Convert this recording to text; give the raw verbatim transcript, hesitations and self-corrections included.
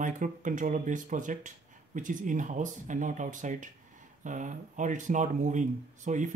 Microcontroller based project which is in-house and not outside, uh, or it's not moving. So if